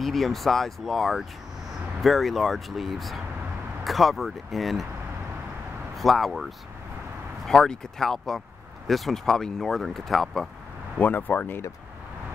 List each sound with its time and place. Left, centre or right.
0.0 s speech: centre
5.9 s speech: centre
7.4 s speech: centre
11.0 s speech: left